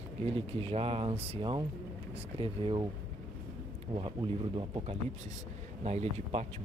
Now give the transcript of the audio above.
Ele que já ancião escreveu o livro do Apocalipse na ilha de Patmos.